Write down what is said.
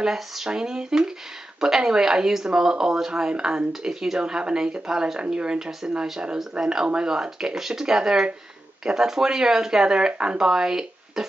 Less shiny, I think. But anyway, I use them all the time, and if you don't have a Naked palette and you're interested in eyeshadows, then oh my god, get your shit together, get that €40 together and buy the